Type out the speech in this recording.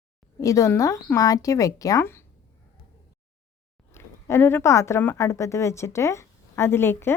ഇതൊന്ന് മാറ്റി വയ്ക്കാം. അതിനൊരു പാത്രം അടുപ്പത്ത് വെച്ചിട്ട് അതിലേക്ക്